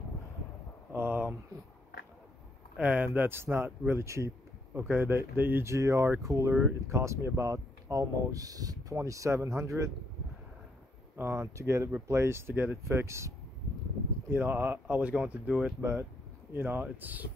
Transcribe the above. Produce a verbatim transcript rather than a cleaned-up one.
Um, and that's not really cheap. Okay, the, the E G R cooler, it cost me about almost twenty-seven hundred uh, to get it replaced, to get it fixed. You know, I, I was going to do it, but you know, it's